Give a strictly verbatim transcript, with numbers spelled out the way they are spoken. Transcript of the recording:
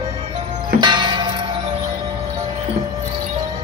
(no speech)